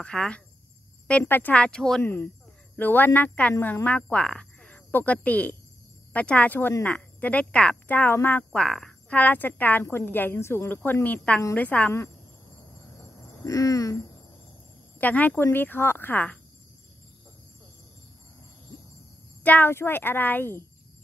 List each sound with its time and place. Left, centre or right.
0.0 s speech: centre
1.2 s speech: left; by 2.0 s centre
2.7 s speech: left
8.5 s speech: centre
9.1 s a woman's voice: left
10.8 s speech: left
13.4 s a sound: left
15.0 s speech: left
19.4 s speech: left